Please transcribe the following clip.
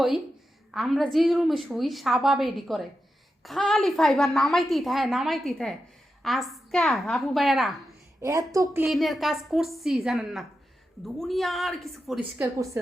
ওই আমরা যে রুমে শুই সাবা বেডি করে খালি ফাইবার নামাইতেই থাকে, নামাইতেই থাকে। আজকা আপু ভাইয়ারা এত ক্লিনের কাজ করছি জানেন না, দুনিয়ার কিছু পরিষ্কার করছে।